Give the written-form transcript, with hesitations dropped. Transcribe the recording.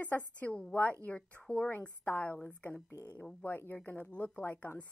As to what your touring style is going to be, what you're going to look like on